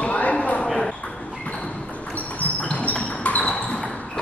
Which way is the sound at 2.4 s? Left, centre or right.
Left.